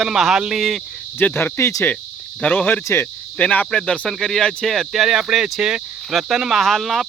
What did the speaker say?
મહાલની જે ધરતી છે, ધરોહર છે, તેના આપણે દર્શન કરી રહ્યા છીએ. અત્યારે આપણે છે રતન મહાલના.